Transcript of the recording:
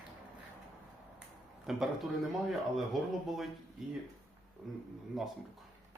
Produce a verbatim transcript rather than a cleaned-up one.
Температури немає, але горло болить і насморк.